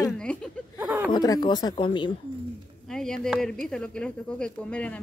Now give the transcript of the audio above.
Otra cosa comimos. Ay, ya han de haber visto lo que les tocó que comer en la